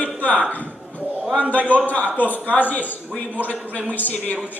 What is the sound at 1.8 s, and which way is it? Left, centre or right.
A man's voice, left.